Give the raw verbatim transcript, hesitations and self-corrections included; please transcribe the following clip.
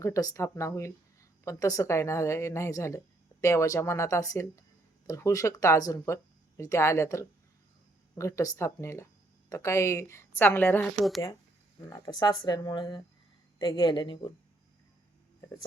घटस्थापना होईल, पण तसं काय नाही नाही झालं. देवाच्या मनात असेल तर होऊ शकतं अजून पण, म्हणजे त्या आल्या तर घटस्थापनेला. तर काही चांगल्या राहत होत्या, पण आता सासऱ्यांमुळं त्या गेल्या निघून. आता.